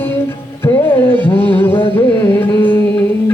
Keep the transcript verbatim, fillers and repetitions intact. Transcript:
खेळ जीव घेणी.